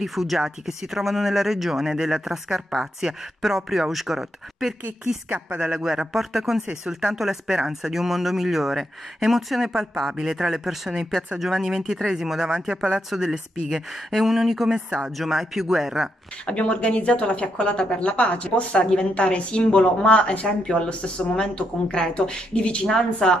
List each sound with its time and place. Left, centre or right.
0.0 s speech: centre
5.3 s speech: right
5.7 s speech: centre
16.4 s speech: centre